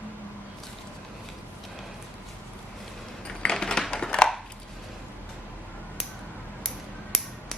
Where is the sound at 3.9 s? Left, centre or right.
Centre.